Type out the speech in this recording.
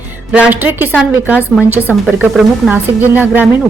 राष्ट्रीय किसान विकास मंच संपर्क प्रमुख, नाशिक जिल्हा ग्रामीण.